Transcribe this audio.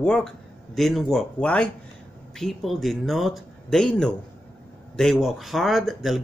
Work didn't work. Why? People did not, they knew. They work hard, they'll